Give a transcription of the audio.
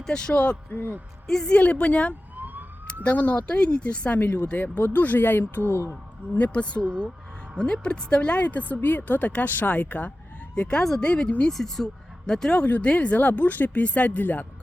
Що із Зілибоня давно, то і не ті ж самі люди, бо дуже я їм ту не пасую. Вони, представляєте собі, то така шайка, яка за 9 місяців на трьох людей взяла більше 50 ділянок.